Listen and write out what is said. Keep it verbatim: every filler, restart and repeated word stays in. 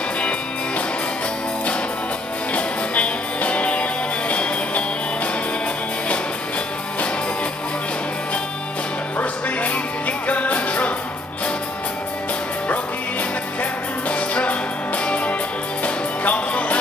The first mate, he got drunk, broke in the captain's trunk. Constable.